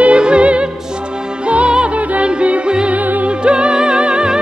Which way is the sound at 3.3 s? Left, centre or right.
Right.